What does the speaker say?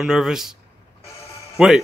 I'm nervous. Wait.